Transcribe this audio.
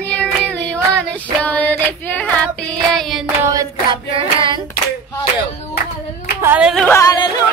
You really wanna show it. If you're happy and you know it, clap your hands. Hallelujah, hallelujah, hallelujah.